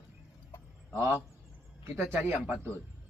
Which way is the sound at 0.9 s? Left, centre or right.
Right.